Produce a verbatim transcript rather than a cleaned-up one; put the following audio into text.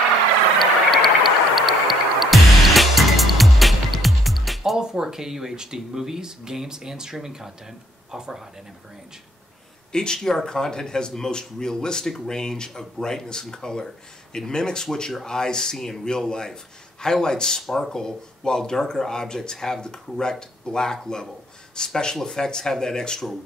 All four K U H D movies, games, and streaming content offer high dynamic range. H D R content has the most realistic range of brightness and color. It mimics what your eyes see in real life, highlights sparkle while darker objects have the correct black level. Special effects have that extra